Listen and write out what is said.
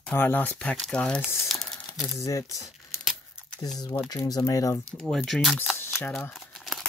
Alright, last pack, guys. This is it. This is what dreams are made of, where dreams shatter.